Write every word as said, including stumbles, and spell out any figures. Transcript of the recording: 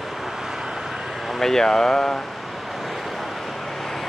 Bây giờ.